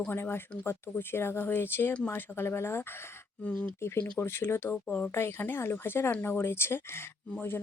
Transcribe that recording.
ওখানে বাসনপত্র গুছিয়ে রাখা হয়েছে। মা সকালবেলা টিফিন করছিল, তো পরোটা এখানে আলু ভাজা রান্না করেছে। ওই জন্য।